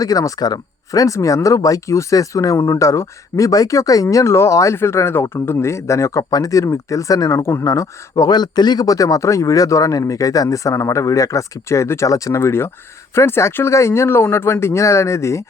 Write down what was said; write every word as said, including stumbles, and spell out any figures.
అందరికీ నమస్కారం ఫ్రెండ్స్. మీ అందరూ బైక్ యూస్ చేస్తూనే ఉండుంటారు. మీ బైక్ యొక్క ఇంజన్లో ఆయిల్ ఫిల్టర్ అనేది ఒకటి ఉంటుంది. దాని యొక్క పనితీరు మీకు తెలుసని నేను అనుకుంటున్నాను. ఒకవేళ తెలియకపోతే మాత్రం ఈ వీడియో ద్వారా నేను మీకైతే అందిస్తాను అనమాట. వీడియో ఎక్కడ స్కిప్ చేయొద్దు, చాలా చిన్న వీడియో ఫ్రెండ్స్. యాక్చువల్గా ఇంజన్లో ఉన్నటువంటి ఇంజన్ ఆయిల్ అనేది